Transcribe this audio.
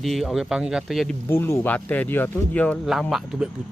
Ore panggil kato jadi bulu bate dio tu, dio lambak tubik.